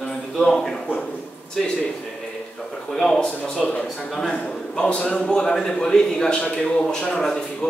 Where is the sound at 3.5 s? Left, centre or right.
Left.